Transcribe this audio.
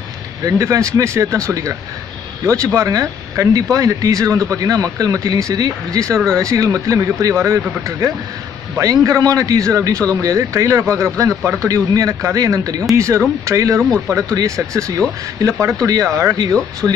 ரெண்டு ஃபேன்ஸுக்குமே சேர்த்து தான் சொல்லிக்கிறேன். யோசிச்சு பாருங்கள், கண்டிப்பாக இந்த டீசர் வந்து பார்த்திங்கன்னா மக்கள் மத்தியிலையும் சரி, விஜய் சாரோட ரசிகர்கள் மத்தியிலும் மிகப்பெரிய வரவேற்பு பெற்றிருக்கு. பயங்கரமான டீசர் அப்படின்னு சொல்ல முடியாது. ட்ரெய்லரை பார்க்குறப்ப தான் இந்த படத்துடைய உண்மையான கதை என்னன்னு தெரியும். டீசரும் ட்ரெய்லரும் ஒரு படத்துடைய சக்ஸஸையோ இல்லை படத்துடைய அழகையோ சொல்லி.